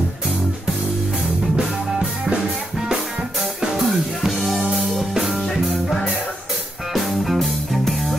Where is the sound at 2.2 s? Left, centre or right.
Centre.